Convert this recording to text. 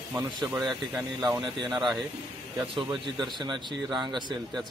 मनुष्यबळ या ठिकाणी लावण्यात येणार आहे. त्याचसोबत जी दर्शनाची रांग असेल त्याचं.